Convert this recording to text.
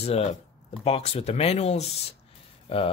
The box with the manuals.